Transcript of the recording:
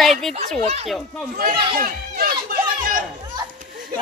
Right, it choke you. Come, come.